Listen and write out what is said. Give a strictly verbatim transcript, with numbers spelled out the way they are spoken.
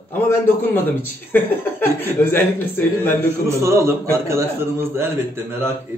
Ama ben dokunmadım hiç. Özellikle söyleyeyim, ben Ee, şunu dokunmadım. soralım. Arkadaşlarımız da elbette merak